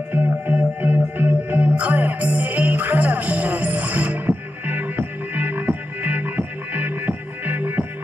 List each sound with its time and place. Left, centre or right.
0.1 s music: right